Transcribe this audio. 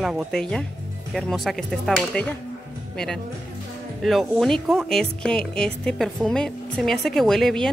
La botella, qué hermosa que está esta botella. Miren, lo único es que este perfume se me hace que huele bien.